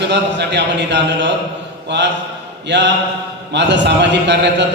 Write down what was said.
आशीर्वादासाठी आपण इथं आलेलो आहोत व आज या माझा सामाजिक कार्याचा.